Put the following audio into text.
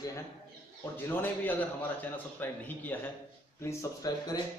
हैं। और जिन्होंने भी अगर हमारा चैनल सब्सक्राइब नहीं किया है प्लीज़ सब्सक्राइब करें।